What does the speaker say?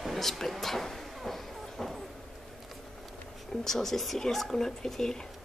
Aspetta, non so se si riescono a vedere.